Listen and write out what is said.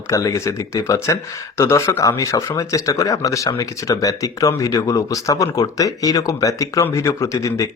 লেগেছে, দেখতেই পাচ্ছেন। তো দর্শক, আমি সবসময় চেষ্টা করি আপনাদের সামনে কিছুটা ব্যতিক্রম ভিডিওগুলো উপস্থাপন করতে। এইরকম ব্যতিক্রম ভিডিও প্রতিদিন দেখতে।